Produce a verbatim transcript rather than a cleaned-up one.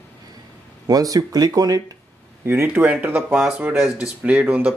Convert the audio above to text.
Once you click on it, you need to enter the password as displayed on the